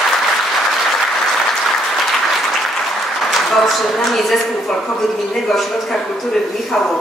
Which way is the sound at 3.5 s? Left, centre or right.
Centre.